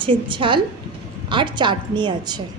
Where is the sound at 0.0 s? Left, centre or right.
Centre.